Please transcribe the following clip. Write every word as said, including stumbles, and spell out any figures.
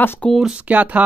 Course क्या था।